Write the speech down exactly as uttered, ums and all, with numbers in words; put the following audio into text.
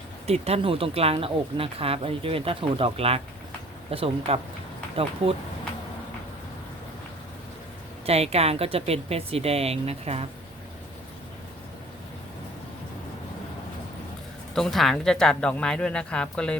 ติดทัดหูตรงกลางหน้าอกนะครับ อันนี้จะเป็นทัดหูดอกรัก ผสมกับดอกพุด ใจกลางก็จะเป็นเพชรสีแดงนะครับ ตรงฐานก็จะจัดดอกไม้ด้วยนะครับ ก็เลย